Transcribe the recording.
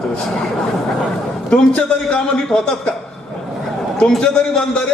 तुमचे तरी कामं नीट होतात का? तुमचे तरी बंधारे.